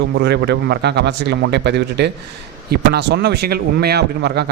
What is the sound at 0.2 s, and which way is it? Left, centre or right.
A man's voice, right.